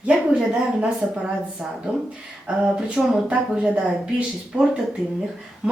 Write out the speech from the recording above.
Як виглядає в нас апарат ззаду? Причому так виглядає більшість портативних.